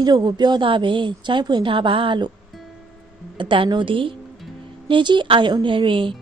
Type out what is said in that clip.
တို့ကိုပြောသားပဲ ချိုင်းဖွင့်ထားပါလို့။ အတန်တို့သည် နေကြီးအာယုံထဲတွင်